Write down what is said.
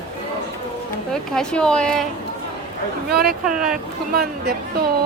왜 이렇게 아쉬워해? 귀멸의 칼날 그만 냅둬.